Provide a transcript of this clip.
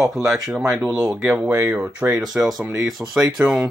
Collection. I might do a little giveaway or trade or sell some of these. So stay tuned.